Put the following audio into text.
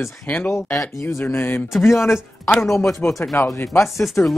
Handle at username. To be honest, I don't know much about technology. My sister